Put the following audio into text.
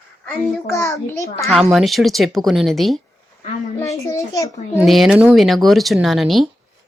అందుకు అగ్రిప్ప, ఆ మనుష్యుడు చెప్పుకొనున్నది మనుషులు చెప్పుకుని నేనును వినగోరుచున్నానని.